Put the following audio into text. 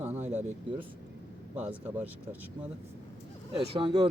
Şu an hala bekliyoruz. Bazı kabarcıklar çıkmadı. Evet, şu an gördüğünüz